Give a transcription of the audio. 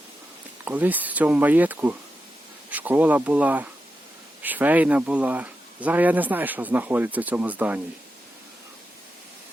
Колись в цьому маєтку школа була, швейна була. Зараз я не знаю, що знаходиться в цьому зданні.